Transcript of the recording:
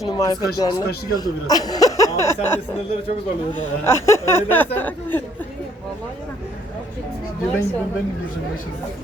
Marifetlerini. Kıskançlık yaptı biraz. Abi sen de sınırları çok zorladın ama. Öyle dersen. Diyor ben gireceğim şimdi.